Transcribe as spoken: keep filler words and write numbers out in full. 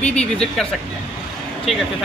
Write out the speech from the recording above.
भी विजिट कर सकते हैं। ठीक है।